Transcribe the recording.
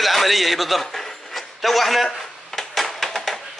العملية هي بالضبط. تو إحنا.